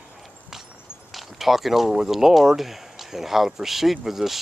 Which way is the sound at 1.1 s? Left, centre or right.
Centre.